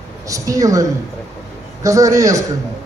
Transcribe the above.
С пилами, газорезками.